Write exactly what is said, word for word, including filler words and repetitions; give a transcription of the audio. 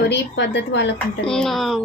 ఎవరి పద్ధతి వాళ్ళకు ఉంటుంది.